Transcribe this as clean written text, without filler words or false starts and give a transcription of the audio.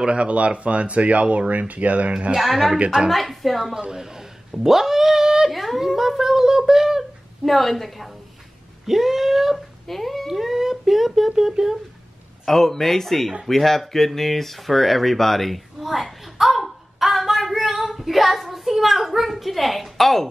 To have a lot of fun, so y'all will room together and have a good time. I might film a little. What? Yeah. You might film a little bit? No, in the Cali. Yep. Yep. Oh, Macy, we have good news for everybody. What? Oh, my room. You guys will see my room today. Oh,